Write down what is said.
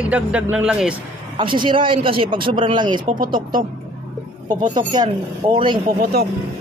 Dagdag ng langis. Ang sisirain kasi pag sobrang langis, puputok to. Puputok yan. O-ring, puputok.